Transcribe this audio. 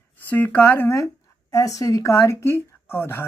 स्वीकार एवं अस्वीकार की अवधारणा।